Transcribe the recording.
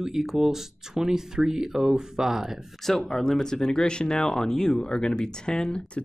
Equals 2305. So our limits of integration now on u are going to be 10 to